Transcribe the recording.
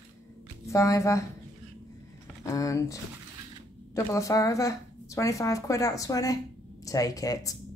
Fiver and double a fiver, 25 quid out of 20. Take it.